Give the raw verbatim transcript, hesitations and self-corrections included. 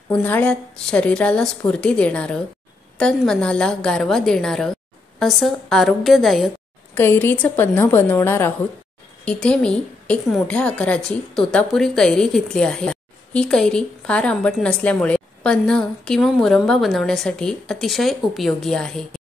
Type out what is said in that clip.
उन्हाळ्यात शरीराला स्फूर्ती देणारं, तन मनाला गारवा देणारं असं आरोग्यदायक कैरीचं पन्ह बनवणार आहोत. इथे मी एक मोठ्या आकाराची तोतापुरी कैरी घेतली आहे. ही कैरी फार आंबट नसल्यामुळे पन्ह किंवा मुरंबा बनवण्यासाठी अतिशय उपयोगी आहे.